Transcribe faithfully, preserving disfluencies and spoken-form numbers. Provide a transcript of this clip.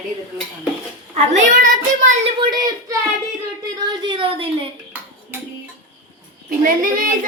ചെയ്തിട്ടുള്ള സാധനം. അന്ന് ഇവിടെ മല്ലിപ്പൊടി ആഡ് ചെയ്തിട്ട് ഇത് ചെയ്തതില്ലേ? മതി. പിന്നെ എന്തിനാ?